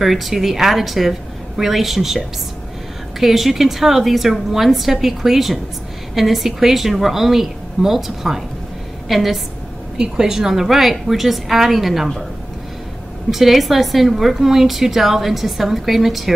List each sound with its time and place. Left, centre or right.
0.0 s a woman's voice: centre
13.3 s a woman's voice: centre